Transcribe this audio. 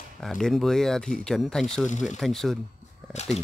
Đến với thị trấn Thanh Sơn, huyện Thanh Sơn, tỉnh.